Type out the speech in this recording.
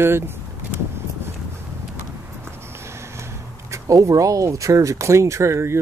Good. Overall, the trailer's a clean trailer. You're